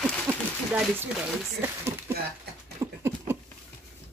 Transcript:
Daddy's face.